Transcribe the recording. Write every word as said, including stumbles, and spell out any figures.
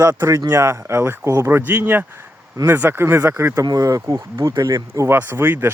За три дня легкого бродіння, не закритому бутилі у вас вийде.